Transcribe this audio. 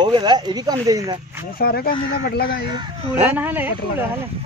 हो गेदा, एह् बी कम्म देई जंदा। सारे कम्म इं'दा बडला गै एह्। कूड़ा ना हले, कूड़ा हले।